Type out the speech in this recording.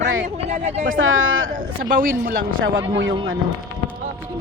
Basta sabawin mo lang siya, wag mo yung ano.